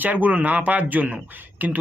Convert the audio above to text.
বিচারগুলো না পাওয়ার জন্য কিন্তু।